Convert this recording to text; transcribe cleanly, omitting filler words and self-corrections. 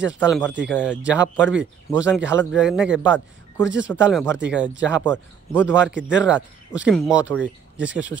अस्पताल में भर्ती कराया, जहां पर भी भूषण की हालत बिगड़ने के बाद कुर्जी अस्पताल में भर्ती कराया, जहां पर बुधवार की देर रात उसकी मौत हो गई, जिसके।